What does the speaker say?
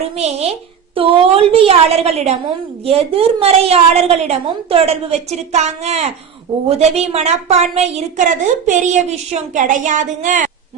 தோல்வியாளர்களிடமும் எதிர்மறையாளர்களிடமும் தொடர்பு வச்சிருக்காங்க. உதவி மனப்பான்மை இருக்கிறது பெரிய விஷயம் கிடையாதுங்க.